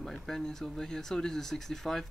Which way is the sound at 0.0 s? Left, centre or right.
Centre.